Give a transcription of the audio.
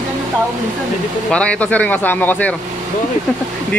Yan yung tao minsan. Parang ito sir yung kasama ko sir. Bakit? Hindi.